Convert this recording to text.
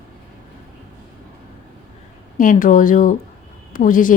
నేను రోజు పూజ.